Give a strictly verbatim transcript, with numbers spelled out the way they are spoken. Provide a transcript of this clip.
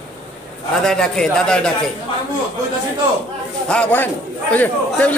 দাদা ডাকে, দাদা ডাকে। হ্যাঁ বলেন। ওই যে।